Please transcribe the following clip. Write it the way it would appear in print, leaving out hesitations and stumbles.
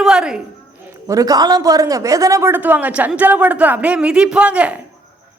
ஒரு காலம் பாருங்க, வேதனைப்படுத்துவாங்க, சஞ்சலப்படுத்துவாங்க, அப்படியே மிதிப்பாங்க.